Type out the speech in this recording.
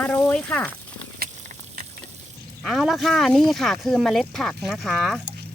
โรยค่ะ เอาละค่ะนี่ค่ะคือเมล็ดผักนะคะ